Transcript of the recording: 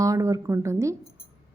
Hard work ఉంటుంది.